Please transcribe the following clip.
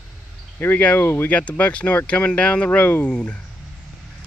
Here we go. We got the Bucksnort coming down the road.